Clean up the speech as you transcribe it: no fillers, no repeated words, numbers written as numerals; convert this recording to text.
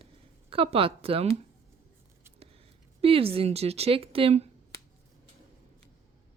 Kapattım. Bir zincir çektim.